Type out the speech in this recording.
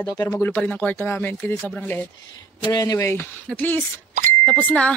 Pero magulo pa rin ang kwarto namin kasi sobrang liit. Pero anyway, at least, tapos na.